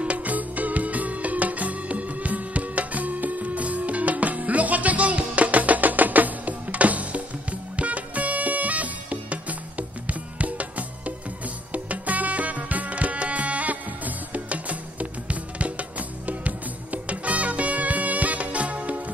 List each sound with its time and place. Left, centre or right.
0.0 s music: right